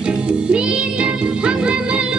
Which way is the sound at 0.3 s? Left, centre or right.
Right.